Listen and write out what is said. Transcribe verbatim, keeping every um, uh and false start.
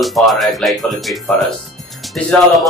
For a glycolipid for us. This is all about.